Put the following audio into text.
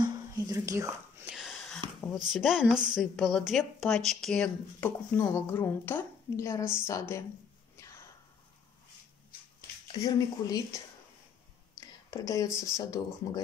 И других. Вот сюда я насыпала 2 пачки покупного грунта для рассады. Вермикулит продается в садовых магазинах.